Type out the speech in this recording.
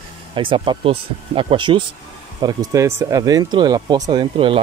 Hay zapatos aquashoes para que ustedes adentro de la poza, dentro del